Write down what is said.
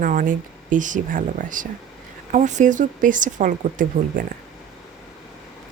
অনেক বেশি ভালোবাসা। আমার ফেসবুক পেজটা ফলো করতে ভুলবে না।